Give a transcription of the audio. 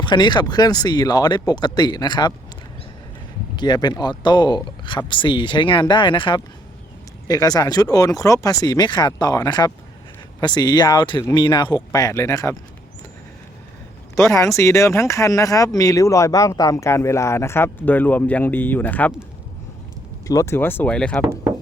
คันนี้ขับเคลื่อน 4 ล้อได้ปกตินะครับ เกียร์เป็นออโต้ขับ 4 ใช้งานได้นะครับ เอกสารชุดโอนครบภาษีไม่ขาดต่อนะครับ ภาษียาวถึงมีนา 68 เลยนะครับ ตัวถังสีเดิมทั้งคันนะครับ มีริ้วรอยบ้างตามกาลเวลานะครับ โดยรวมยังดีอยู่นะครับ รถถือว่าสวยเลยครับ